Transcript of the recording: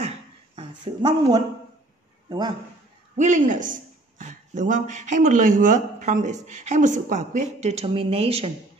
Sự mong muốn, đúng không? Willingness, đúng không? Hay một lời hứa, promise, hay một sự quả quyết, determination.